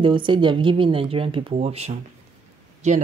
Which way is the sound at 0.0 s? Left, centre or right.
Centre.